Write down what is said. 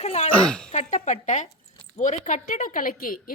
கட்டப்பட்ட ஒரு கட்டிடக்கலைக்கு.